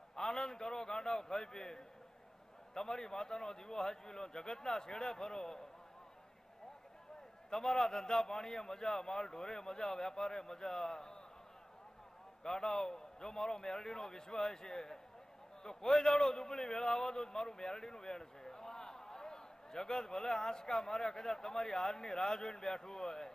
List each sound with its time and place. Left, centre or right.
0.2 s a man's voice: left
7.5 s a man's voice: centre
12.4 s a man's voice: left